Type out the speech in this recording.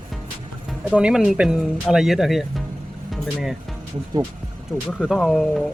ไอ้ตรงนี้มันเป็นอะไรยึดอะพี่ มันเป็นยังไง จุก จุกก็คือต้องเอา